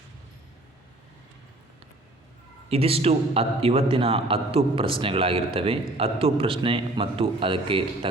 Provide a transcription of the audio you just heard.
ಇದಿಷ್ಟು ಇವತ್ತಿನ 10 ಪ್ರಶ್ನೆಗಳಾಗಿರ್ತವೆ. 10 ಪ್ರಶ್ನೆ ಮತ್ತು ಅದಕ್ಕೆ.